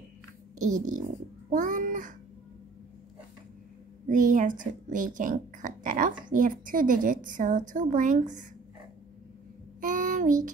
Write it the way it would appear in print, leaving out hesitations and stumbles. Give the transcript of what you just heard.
81. We can cut that off. We have two digits, so two blanks. And we